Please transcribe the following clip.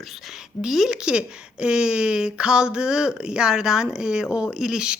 Değil ki kaldığı yerden o ilişki.